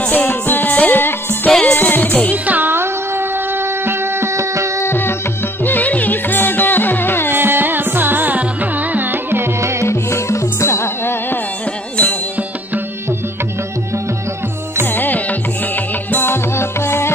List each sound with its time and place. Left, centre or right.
0.1 s music: left
2.3 s music: right
2.7 s music: right
4.8 s music: left
5.6 s music: left
7.3 s music: right
9.6 s music: right
9.8 s music: left
14.9 s music: left
16.3 s music: left